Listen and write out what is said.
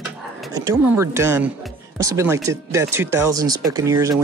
I don't remember done. Must have been like that 2000 Speckoniers I went.